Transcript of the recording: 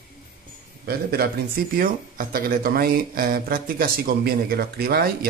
¿Vale? Pero al principio, hasta que le tomáis práctica, sí conviene que lo escribáis y